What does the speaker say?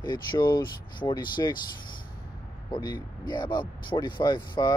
It shows 46, 40, yeah, about 45, 5.